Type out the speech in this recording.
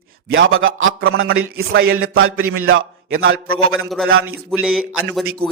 വ്യാപക ആക്രമണങ്ങളിൽ ഇസ്രായേലിന് താൽപര്യമില്ല. എന്നാൽ പ്രകോപനം തുടരാൻ ഹിസ്ബുല്ലയെ അനുവദിക്കുക.